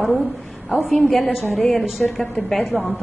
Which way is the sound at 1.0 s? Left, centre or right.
Centre.